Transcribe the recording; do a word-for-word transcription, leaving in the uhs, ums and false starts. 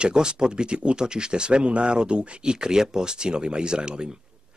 Će Gospod biti utočište svemu narodu i krijepost sinovima Izraelovim.